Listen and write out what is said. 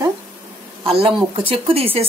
అల్లం ముక్క చెక్కు తీసేసి.